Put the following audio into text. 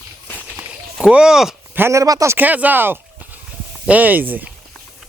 কো ফ্যানের বাতাস খেয়ে যাও। এই যে।